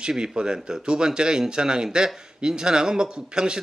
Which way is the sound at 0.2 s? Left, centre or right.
Right.